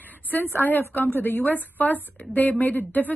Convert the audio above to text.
Since I have come to the US, first they made it difficult.